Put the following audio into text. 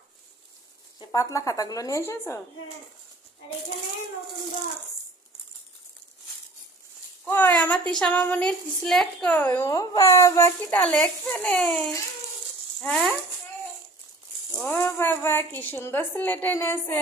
সে পাতলা খাতাগুলো নিয়ে এসেছো? হ্যাঁ, আর এখানে নতুন বক্স। কই আমার তিশা মামনির স্লেট কই? ও বাবা, কি লেখবে নে? হ্যাঁ, ও বাবা, কি সুন্দর স্লেট এনেছে।